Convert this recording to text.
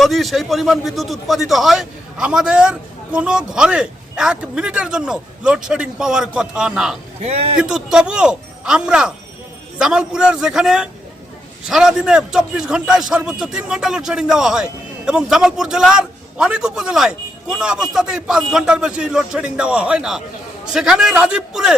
যদি সেই পরিমাণ বিদ্যুৎ উৎপাদিত হয়, আমাদের কোনো ঘরে 1 মিনিটের জন্য লোডশেডিং পাওয়ার কথা না। কিন্তু তবুও আমরা জামালপুরের যেখানে সারাদিনে 24 ঘন্টায় সর্বোচ্চ 3 ঘন্টা লোডশেডিং দেওয়া হয় এবং জামালপুর জেলার অনেক উপজেলায় কোনো অবস্থাতেই 5 ঘন্টার বেশি লোডশেডিং দেওয়া হয় না, সেখানে রাজীবপুরে।